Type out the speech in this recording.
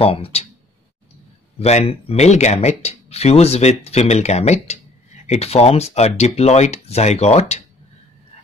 Formed. When male gamete fuse with female gamete, it forms a diploid zygote.